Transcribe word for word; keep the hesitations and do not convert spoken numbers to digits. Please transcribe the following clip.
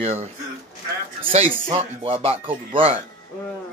Yeah. Say something, boy, about Kobe Bryant.